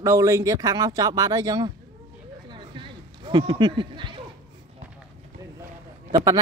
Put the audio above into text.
ដូរលេងទៀតខាងនោះចប់បាត់ហើយចឹងតែប៉ុណ្ណេះ។